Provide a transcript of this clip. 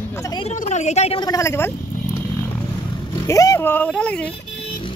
আচ্ছা, এই দুটোর মধ্যে কোনটা ভালো লাগছে? এটার মধ্যে কোনটা ভালো লাগছে বল? এ ওটা ভালো লাগছে।